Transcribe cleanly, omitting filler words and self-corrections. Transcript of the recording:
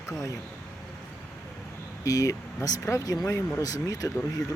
Чекаємо. І насправді маємо розуміти, дорогі друзі,